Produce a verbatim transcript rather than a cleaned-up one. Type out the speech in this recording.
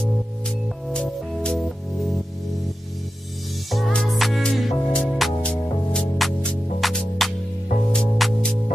(no speech)